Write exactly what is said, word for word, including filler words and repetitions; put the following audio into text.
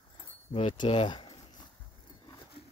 But uh,